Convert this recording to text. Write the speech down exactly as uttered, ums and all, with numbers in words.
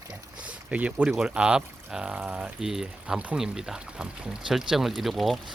예. 여기 오리골 앞, 아, 이 단풍입니다. 단풍 절정을 이루고.